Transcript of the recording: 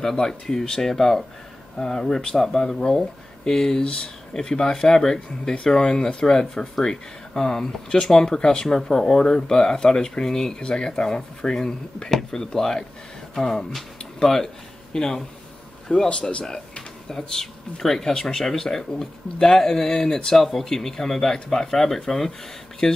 I'd like to say about Ripstop by the Roll is if you buy fabric, they throw in the thread for free. Just one per customer per order, but I thought it was pretty neat because I got that one for free and paid for the black. But, you know, who else does that? That's great customer service. That in itself will keep me coming back to buy fabric from them because